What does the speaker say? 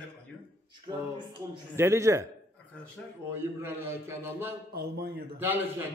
Şükran üst komşusu. Delice. Arkadaşlar. O İmran'daki adamlar Almanya'da. Delice.